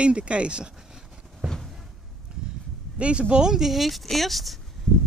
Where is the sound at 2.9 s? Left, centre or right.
Right.